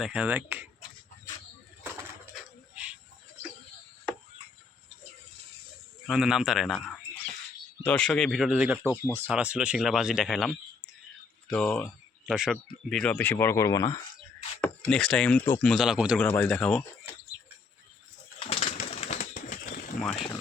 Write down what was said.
দেখা যাক। আমাদের নাম তারে না। দর্শক, এই ভিডিওতে যেগুলো টোপ মোচ ছাড়া ছিল সেগুলো বাজি দেখাইলাম। তো দর্শক, ভিডিও বেশি বড় করব না, নেক্সট টাইম টোপ মোজালা কবুতরগুলো বাজি দেখাবো। মাশাআল্লাহ।